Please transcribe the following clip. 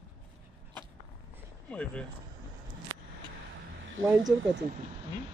Nu mai vrea. Mai încercați un pic.